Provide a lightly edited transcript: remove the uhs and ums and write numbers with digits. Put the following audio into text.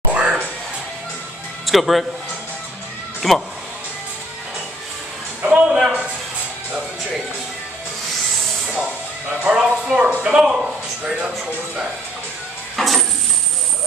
Let's go, Brett. Come on. Come on now. Nothing changes. Come on. Hard off the floor. Come on. Straight up, shoulders back.